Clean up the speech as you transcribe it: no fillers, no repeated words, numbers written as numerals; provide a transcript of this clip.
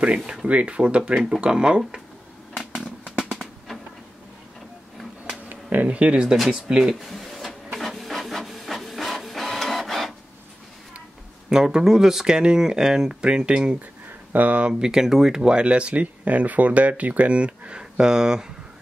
Print. Wait for the print to come out. And here is the display. Now to do the scanning and printing, we can do it wirelessly, and for that you can